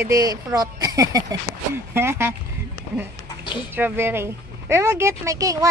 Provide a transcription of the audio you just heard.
The fruit. Strawberry. We will get my king.